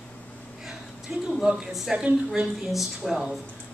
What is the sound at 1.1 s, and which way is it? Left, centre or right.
Speech, centre.